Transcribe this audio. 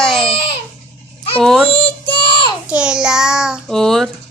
और केला। और।